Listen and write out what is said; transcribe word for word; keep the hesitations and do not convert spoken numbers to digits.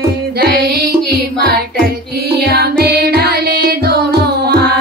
दही की मटकिया में डाले दोनों।